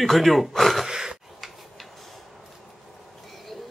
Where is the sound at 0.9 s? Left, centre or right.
Centre.